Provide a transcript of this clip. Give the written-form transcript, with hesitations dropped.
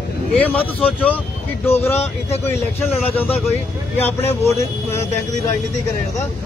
एह् मत सोचो कि डोगरा इत्थै कोई इलैक्शन लड़ना चांह्दा कोई, जां अपने वोट बैंक दी राजनीति करै करदा।